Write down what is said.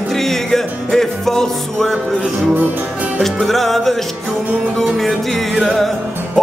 Intriga, é falso, é prejuro, as pedradas que o mundo me atira.